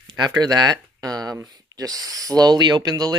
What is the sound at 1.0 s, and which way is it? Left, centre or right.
Speech, right.